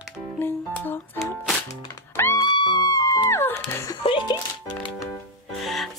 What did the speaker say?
หนึ่งสองสาม